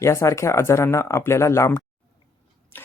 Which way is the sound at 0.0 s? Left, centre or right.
Left.